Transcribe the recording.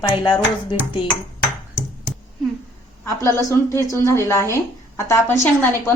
पाहायला रोज भेटतील. आपला लसूण ठेचून झालेला आहे. आता आपण शेंगदाणे पण.